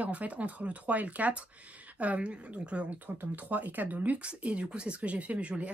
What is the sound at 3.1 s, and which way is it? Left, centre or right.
Speech, right.